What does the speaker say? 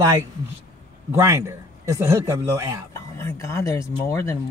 Like Grindr. It's a hookup little app. Oh my God, there's more than